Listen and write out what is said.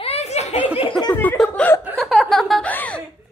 It's right in the middle.